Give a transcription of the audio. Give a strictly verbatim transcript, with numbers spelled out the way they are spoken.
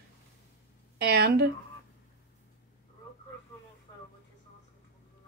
And?